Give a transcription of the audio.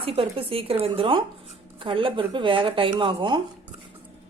பருப்பு சீக்கிரம் வெந்துடும், கடலைப்பருப்பு வேக டைம் ஆகும்.